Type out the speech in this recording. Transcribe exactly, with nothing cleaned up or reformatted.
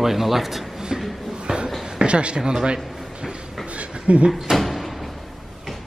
Right on the left. The trash can on the right.